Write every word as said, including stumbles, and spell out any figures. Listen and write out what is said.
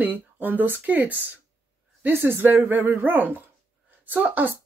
On those kids. This is very, very wrong. So as